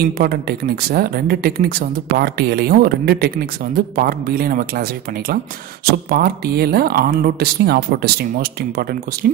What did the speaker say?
Important டெக்னிக்ஸை ரெண்டு டெக்னிக்ஸை வந்து part ஏலையும் ரெண்டு டெக்னிக்ஸை வந்து பார்ட் பிலையும் நம்ம கிளாஸிஃபை பண்ணிக்கலாம். ஸோ பார்ட் ஏல on load testing, off load testing most important question.